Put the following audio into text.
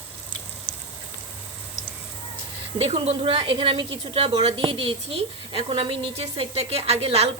দেখুন বন্ধুরা, এখানে আমি কিছুটা বড়া দিয়ে দিয়েছি। এখন আমি নিচের সাইডটাকে আগে লাল